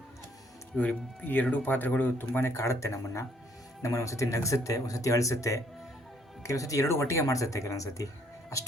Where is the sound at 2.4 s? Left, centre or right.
Left.